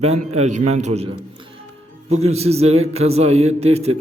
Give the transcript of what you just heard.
Ben Ercüment Hoca. Bugün sizlere kazayı deft